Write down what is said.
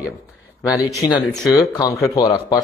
Deməli, 2 ilə 3-ü konkret olaraq baş.